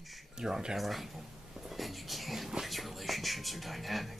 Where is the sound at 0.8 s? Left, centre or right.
Centre.